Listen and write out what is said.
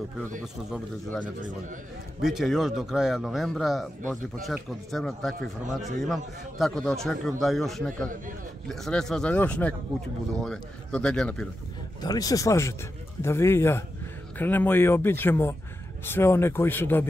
U Pirotu koji su dobili za zadnje 3 godine. Biće još do kraja novembra, možda i početkom decembra, takve informacije imam, tako da očekujem da još neka sredstva za još neku kuću budu ovde dodeljena Pirotu. Da li se slažete da vi i ja krenemo i obiđemo sve one koji su dobili?